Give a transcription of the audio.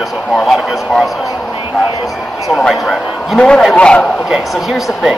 So far, a lot of good sponsors. So it's on the right track. You know what I love? Okay, so here's the thing.